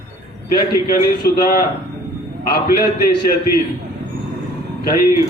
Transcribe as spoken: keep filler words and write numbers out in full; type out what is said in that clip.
त्या ठिकाणी सुद्धा आपल्या देशातील काही.